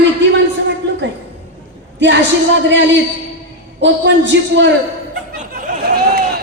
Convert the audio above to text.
ती माणसं वाटलो काय? ती आशीर्वाद रॅलीत ओपन जीपवर.